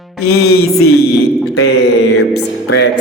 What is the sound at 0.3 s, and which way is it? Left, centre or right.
Speech, left.